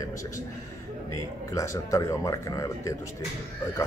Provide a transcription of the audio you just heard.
Tekemiseksi, niin kyllähän se tarjoaa markkinoille tietysti aika.